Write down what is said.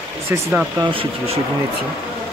Sesi de hatta o şekilde şöyle dinleteyim.